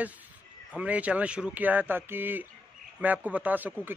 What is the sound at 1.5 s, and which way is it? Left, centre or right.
A man's voice, right.